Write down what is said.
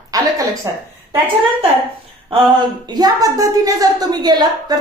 आलं का लक्षात? त्याच्यानंतर ह्या पद्धतीने जर तुम्ही गेलात तर.